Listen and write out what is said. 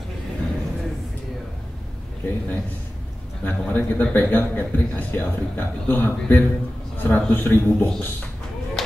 Oke, next. Nah, kemarin kita pegang catering Asia Afrika itu hampir 100.000 box.